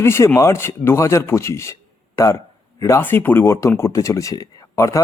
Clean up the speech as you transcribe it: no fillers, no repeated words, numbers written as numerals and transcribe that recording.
30শে March 2025 তার রাশি পরিবর্তন করতে চলেছে, অর্থাৎ।